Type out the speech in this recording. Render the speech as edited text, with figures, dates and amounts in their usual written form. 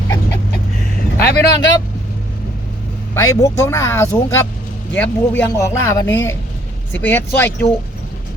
ไปพี่น้องครับ ไปบุกทงหน้าอาสูงครับแหยมภูเวียงออกล่าวันนี้ สิไปเฮ็ดซอยจุ